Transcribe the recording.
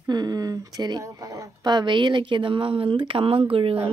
சரி. இப்போ வெயிலுக்கு இதமாக வந்து கம்மங்கூழ் வந்து.